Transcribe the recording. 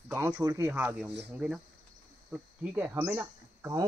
गांव छोड़ के यहाँ आ गए होंगे ना? तो ठीक है, हमें ना गांव।